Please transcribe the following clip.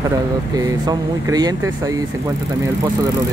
Para los que son muy creyentes, ahí se encuentra también el pozo de los